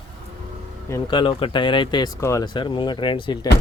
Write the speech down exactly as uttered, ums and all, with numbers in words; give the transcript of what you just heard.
వెనకాల ఒక టైర్ అయితే వేసుకోవాలి సార్. ముంగట రెండు సీల్ టైర్.